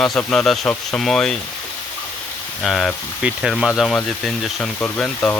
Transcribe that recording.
মাছ আপনারা সবসময় পিঠের মাঝামাঝিতে ইনজেকশন করবেন, তাহলে।